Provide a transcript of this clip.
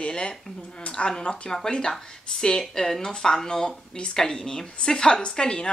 Hanno un'ottima qualità se non fanno gli scalini. Se fa lo scalino.